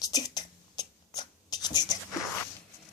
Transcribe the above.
Tık tık. Tık tık.